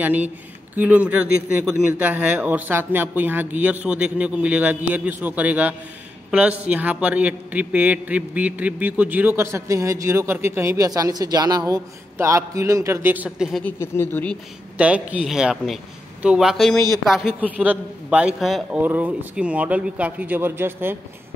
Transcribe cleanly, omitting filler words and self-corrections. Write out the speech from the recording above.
यानी किलोमीटर देखने को मिलता है। और साथ में आपको यहाँ गियर शो देखने को मिलेगा, गियर भी शो करेगा। प्लस यहाँ पर ये trip A, trip B, trip B को जीरो कर सकते हैं। जीरो करके कहीं भी आसानी से जाना हो तो आप किलोमीटर देख सकते हैं कि कितनी दूरी तय की है आपने। तो वाकई में ये काफ़ी खूबसूरत बाइक है और इसकी मॉडल भी काफ़ी ज़बरदस्त है।